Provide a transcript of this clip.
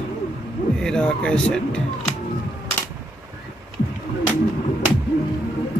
Era cassette.